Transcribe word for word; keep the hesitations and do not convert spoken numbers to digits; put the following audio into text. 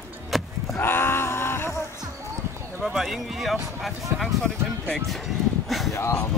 Ah! Ich habe aber irgendwie auch ein bisschen Angst vor dem Impact. Ja, aber.